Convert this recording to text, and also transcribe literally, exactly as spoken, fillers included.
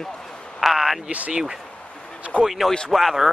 And you see, it's quite nice weather.